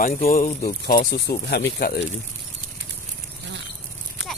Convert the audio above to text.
Go to call susu help me cut already.